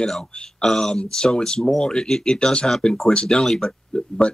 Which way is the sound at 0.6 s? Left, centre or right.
Centre.